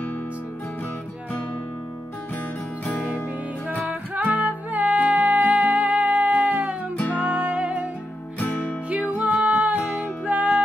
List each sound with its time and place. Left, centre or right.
2.8 s music: left
3.8 s music: right
8.4 s music: left
8.9 s music: right